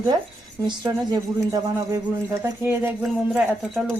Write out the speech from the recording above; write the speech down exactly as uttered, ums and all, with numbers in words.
মিশ্রণে যে বুরিন্দা বানাবে, বুরিন্দাটা খেয়ে দেখবেন বন্ধুরা এতটা।